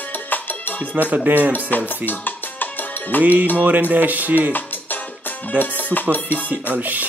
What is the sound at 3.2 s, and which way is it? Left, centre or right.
Music, right.